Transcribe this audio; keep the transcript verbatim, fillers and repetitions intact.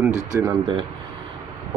The thing and uh,